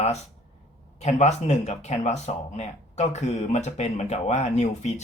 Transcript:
Canvas 1 กับ Canvas 2 เนี่ย ก็คือมันจะเป็นเหมือนกับว่า new feature.